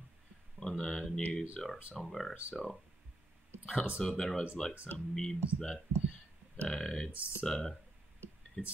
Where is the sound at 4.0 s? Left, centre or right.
Centre.